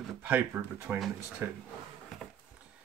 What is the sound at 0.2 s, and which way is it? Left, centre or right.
Speech, right.